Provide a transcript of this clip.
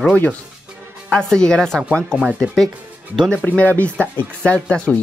Arroyos, hasta llegar a San Juan Comaltepec, donde a primera vista exalta su